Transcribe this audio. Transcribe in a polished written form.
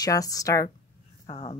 Just start.